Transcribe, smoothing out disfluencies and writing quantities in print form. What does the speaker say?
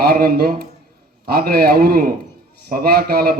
6ರಂದು. ಆದರೆ ಅವರು ಸದಾಕಾಲ.